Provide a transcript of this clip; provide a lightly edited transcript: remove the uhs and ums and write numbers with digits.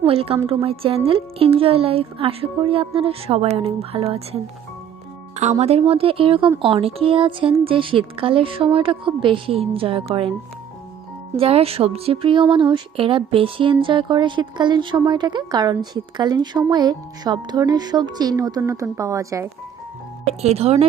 Welcome to my channel Enjoy Life. আশা করি আপনারা সবাই অনেক ভালো আছেন। আমাদের মধ্যে এরকম অনেকেই আছেন যে শীতকালের সময়টা খুব বেশি এনজয় করেন। যারা সবজি প্রিয় মানুষ এরা বেশি এনজয় করে শীতকালীন সময়টাকে, কারণ শীতকালীন সময়ে সব ধরনের সবজি নতুন নতুন পাওয়া যায়। এ ধরনের।